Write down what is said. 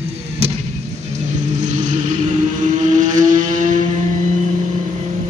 (no speech)